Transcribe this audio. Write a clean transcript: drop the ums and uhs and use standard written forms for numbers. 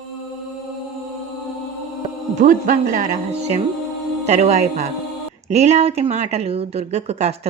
భూత్ బంగ్లా రహస్యం తరువాయి భాగం. లీలావతి మాటలు దుర్గకు కాస్త